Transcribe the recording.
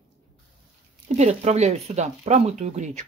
Теперь отправляю сюда промытую гречку.